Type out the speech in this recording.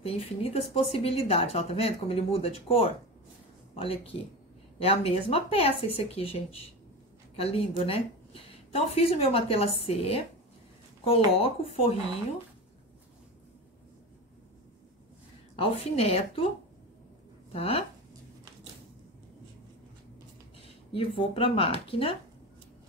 Tem infinitas possibilidades. Ó, tá vendo como ele muda de cor? Olha aqui. É a mesma peça esse aqui, gente. Fica lindo, né? Então, fiz o meu matelassê, coloco o forrinho, alfineto, tá? E vou pra máquina.